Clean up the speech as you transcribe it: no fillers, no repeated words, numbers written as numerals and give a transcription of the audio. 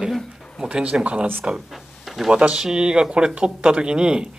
もう展示でも必ず使う。で、私がこれ撮った時に。